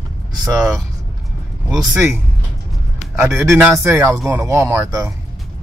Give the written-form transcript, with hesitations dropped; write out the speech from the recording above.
So we'll see. I did not say I was going to Walmart though.